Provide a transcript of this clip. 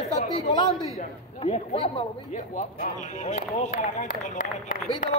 Santico, Landy. 10-4. 10-4. Oye, todos a la cancha cuando van. Vítelo.